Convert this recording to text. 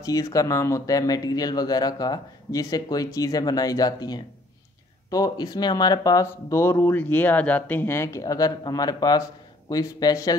चीज़ का नाम होता है, मटेरियल वगैरह का, जिससे कोई चीज़ें बनाई जाती हैं। तो इसमें हमारे पास दो रूल ये आ जाते हैं कि अगर हमारे पास कोई स्पेशल।